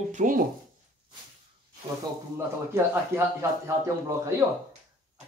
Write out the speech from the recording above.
O prumo. Vou colocar o prumo na tábua aqui. Aqui já tem um bloco aí, ó.